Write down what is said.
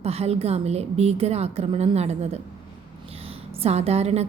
പഹൽഗാമിലെ ഭീകരാക്രമണം നടന്നത്. സാധാരണ.